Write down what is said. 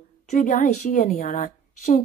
ကြွေပြားတွေရှိတဲ့နေရာတိုင်းရှင်။